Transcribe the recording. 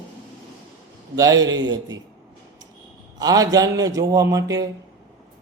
ગાઈ રહી હતી. આ જાનને જોવા માટે.